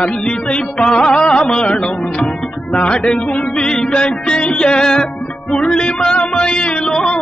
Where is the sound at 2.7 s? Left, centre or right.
Centre.